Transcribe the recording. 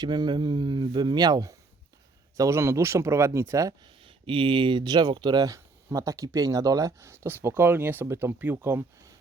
Bym miał założoną dłuższą prowadnicę i drzewo, które ma taki pień na dole, to spokojnie sobie tą piłką